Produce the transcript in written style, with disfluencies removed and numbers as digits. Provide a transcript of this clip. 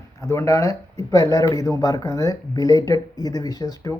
അതുകൊണ്ടാണ് ഇപ്പോൾ എല്ലാവരോടും ഈദ് മുബാറക്ക് പറയുന്നത്. Belated Eid wishes to.